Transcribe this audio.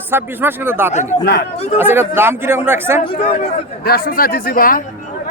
26 মাস কিন্তু দাঁতে না। আচ্ছা, এটার দাম কিরকম রাখছেন? 150 চাইতেছি বা।